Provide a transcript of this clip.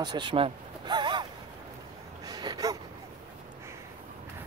حشمان.